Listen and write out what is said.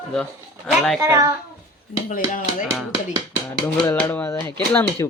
જો આ લાઈક કરો. ડુંગળી લાડવા જાય. હા. ઉતરી. હા, ડુંગળી લાડવા જાય. કેટલાનું થયું?